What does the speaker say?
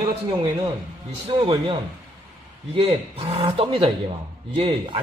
같은 경우에는 이 시동을 걸면 이게 팍 떱니다. 이게 막 이게.